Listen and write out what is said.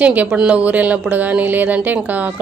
ఇంకెప్పుడన్నా ఊరు వెళ్ళినప్పుడు కానీ లేదంటే ఇంకా.